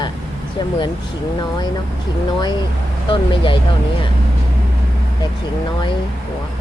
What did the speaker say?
จะเหมือนขิงน้อยเนาะขิงน้อยต้นไม่ใหญ่เท่านี้ แต่ขิงน้อยหัว